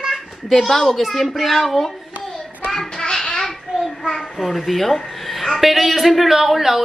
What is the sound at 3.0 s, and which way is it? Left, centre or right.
Child singing, left.